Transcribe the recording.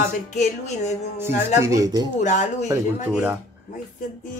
Perché lui Si la iscrivete? Quale cultura, lui dice, cultura? Ma che stai a dire?